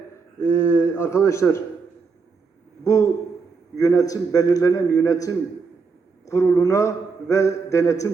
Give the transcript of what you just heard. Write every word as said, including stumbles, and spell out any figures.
Ee, arkadaşlar bu yönetim, belirlenen yönetim kuruluna ve denetim